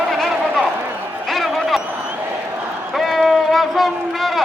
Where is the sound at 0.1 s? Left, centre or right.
Centre.